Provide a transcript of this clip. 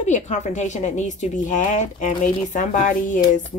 Be a confrontation that needs to be had, and maybe somebody is